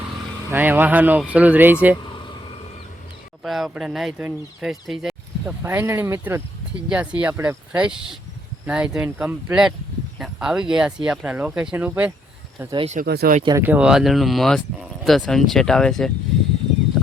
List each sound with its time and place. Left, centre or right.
0.5 s speech: centre
2.0 s vehicle: centre
3.4 s speech: centre
12.7 s speech: right
13.1 s speech: right
13.4 s speech: centre